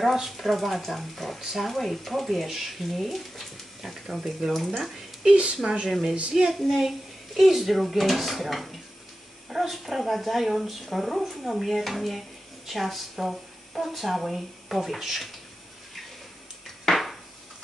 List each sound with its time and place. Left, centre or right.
0.0 s speech: centre
5.3 s a woman's voice: right
5.9 s speech: centre
6.3 s child singing: centre
6.7 s speech: centre
16.9 s a sound: centre